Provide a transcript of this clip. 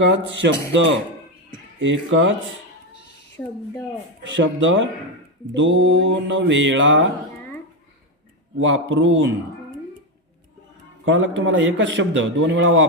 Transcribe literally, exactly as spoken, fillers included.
एकच शब्द एकच शब्द शब्द दोन वेळा वापरून. कळालं का तुम्हाला? एकच शब्द दोन वेळा वाप.